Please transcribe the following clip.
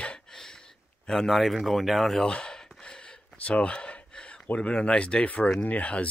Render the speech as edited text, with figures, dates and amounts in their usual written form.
And I'm not even going downhill. So, would have been a nice day for a